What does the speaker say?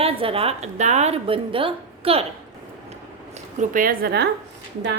जरा दार बंद कर. कृपया जरा दार.